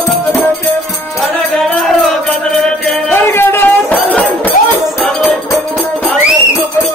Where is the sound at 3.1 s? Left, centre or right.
Left.